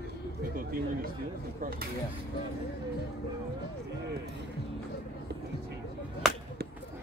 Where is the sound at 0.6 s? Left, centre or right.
Right.